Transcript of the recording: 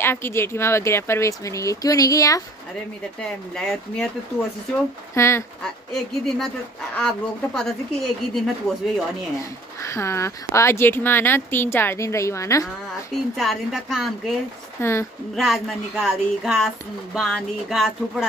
आपकी जेठी माँ वगैरह प्रवेश में नहीं गई, क्यों नहीं गई आप? अरे मैं तो टाइम लाया, मैं तो तू छो। हाँ। एक ही दिन में तो आप लोग तो पता थी कि एक ही दिन में तू भी नहीं है। हाँ, और जेठी माँ ना 3-4 दिन रही वहाँ ना। हाँ, 3-4 दिन तक काम के। हाँ। राजमा निकाली, घास बांधी, घास थुपड़ा।